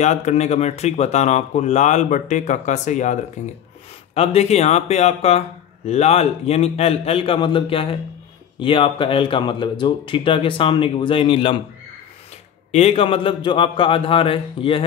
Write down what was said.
याद करने का मैं ट्रिक बता रहा हूँ आपको, लाल बट्टे काका से याद रखेंगे। अब देखिए यहाँ पे आपका लाल यानी एल, एल का मतलब क्या है, ये आपका एल का मतलब है जो थीटा के सामने की भुजा यानी लंब। ए का मतलब जो आपका आधार है ये है।